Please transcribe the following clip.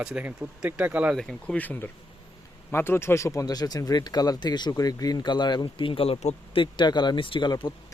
আছে। দেখেন প্রত্যেকটা কালার দেখেন খুবই সুন্দর, মাত্র 650 আছেন। রেড কালার থেকে শুরু করে গ্রিন কালার এবং পিঙ্ক কালার, প্রত্যেকটা কালার, মিষ্টি কালার।